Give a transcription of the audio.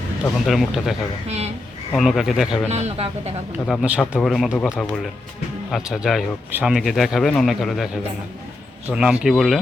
তখন তার মুখটা দেখাবেন? হ্যাঁ। অন্য কাউকে দেখাবেন না? অন্য কাউকে দেখাবো না। তাহলে আপনার স্বার্থপরের মতো কথা বললেন। আচ্ছা যাই হোক, স্বামীকে দেখাবেন, অন্য কারো দেখাবেন না। তো নাম কি বললেন?